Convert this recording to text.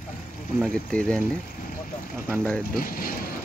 ఉన్న గిత్త ఇదే అండి, అఖండ ఎద్దు.